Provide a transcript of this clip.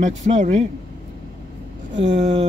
McFlurry.